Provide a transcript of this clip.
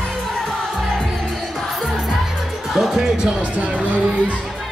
Bouquet toss time, ladies.